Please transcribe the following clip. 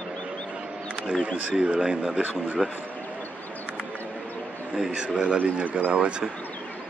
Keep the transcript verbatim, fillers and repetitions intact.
There you can see the lane that this one's left. Ahí se ve la línea que la hecho.